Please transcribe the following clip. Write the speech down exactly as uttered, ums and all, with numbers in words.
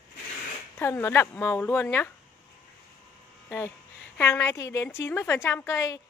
Thân nó đậm màu luôn nhá. Đây, hàng này thì đến chín mươi phần trăm cây.